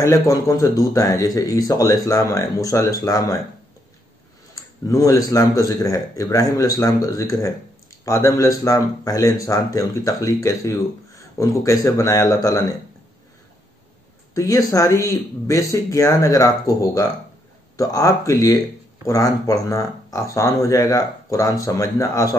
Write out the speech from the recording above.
पहले कौन कौन से दूत आए, जैसे ईसा अलैहिस्सलाम आए, मूसा अलैहिस्सलाम आए, नूह अलैहिस्सलाम का जिक्र है, इब्राहिम अलैहिस्सलाम का जिक्र है, आदम अलैहिस्सलाम पहले इंसान थे, उनकी तख्लीक कैसी हुई, उनको कैसे बनाया अल्लाह ताला ने। तो ये सारी बेसिक ज्ञान अगर आपको होगा तो आपके लिए कुरान पढ़ना आसान हो जाएगा, कुरान समझना आसान।